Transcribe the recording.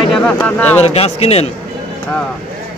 এবারে গাছ কিনেন? হ্যাঁ।